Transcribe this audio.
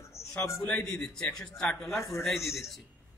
সবগুলাই দিয়ে দিচ্ছি, $104 পুরোটাই দিয়ে দিচ্ছি।